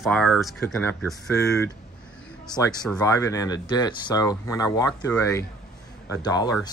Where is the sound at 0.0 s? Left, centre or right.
Centre.